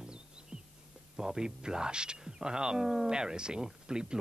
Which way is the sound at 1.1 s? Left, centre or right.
Centre.